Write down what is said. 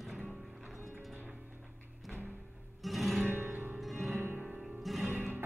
(no speech)